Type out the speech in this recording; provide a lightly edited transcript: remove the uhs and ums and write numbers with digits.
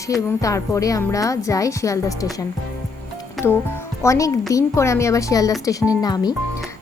এবং তারপরে আমরা যাই শিয়ালদা স্টেশন। তো অনেক দিন পরে আমি আবার শিয়ালদা স্টেশনে নামি।